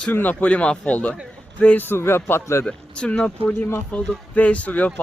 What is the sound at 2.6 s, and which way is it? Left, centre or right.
Speech, centre.